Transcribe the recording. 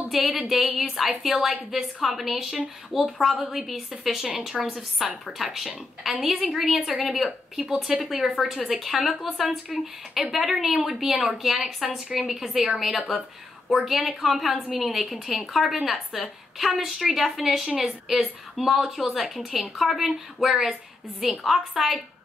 Day-to-day use, I feel like this combination will probably be sufficient in terms of sun protection. And these ingredients are going to be what people typically refer to as a chemical sunscreen. A better name would be an organic sunscreen because they are made up of organic compounds, meaning they contain carbon. That's the chemistry definition, is molecules that contain carbon, whereas zinc oxide,